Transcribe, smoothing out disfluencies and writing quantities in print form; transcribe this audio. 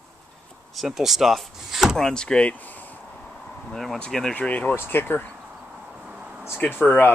Simple stuff. Runs great. And then once again, there's your 8-horse kicker. It's good for